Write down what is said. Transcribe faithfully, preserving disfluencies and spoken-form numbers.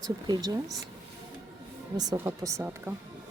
Цупкий джинс, висока посадка.